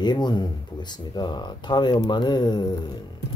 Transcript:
예문 보겠습니다. 탐의 엄마는.